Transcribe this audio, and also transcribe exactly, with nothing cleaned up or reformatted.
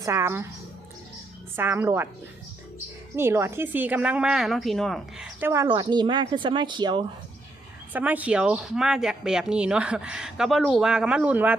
สาม สามหลอด นี่หลอดที่สี่กำลังมาเนาะพี่น้อง แต่ว่าหลอดนี่มากคือสมาเขียว สมาเขียวมาจากแบบนี้เนาะ ก็บ่รู้ว่าก็มาลุ้นว่า